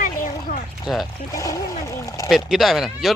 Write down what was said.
มันเองค่ะ ใช่ มันจะกินให้มันเอง เป็ดกินได้ไหมนะโยน